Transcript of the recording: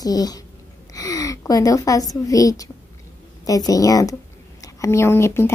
Que quando eu faço vídeo desenhando, a minha unha é pintada.